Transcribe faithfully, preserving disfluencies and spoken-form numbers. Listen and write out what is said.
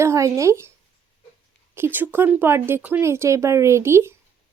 হয় নাই। কিছুক্ষণ পর দেখুন এটা এবার রেডি।